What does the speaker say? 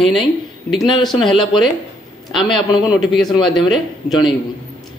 ହେଇନାହିଁ। ଡିକ୍ଲାରେସନ୍ ହେଲା ପରେ ଆମେ ଆପଣଙ୍କୁ ନୋଟିଫିକେସନ୍ ମାଧ୍ୟମରେ ଜଣେଇବୁ।